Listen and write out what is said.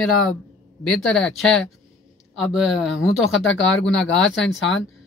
मेरा बेहतर है, अच्छा है। अब हूँ तो ख़ताकार गुनाहगार सा इंसान।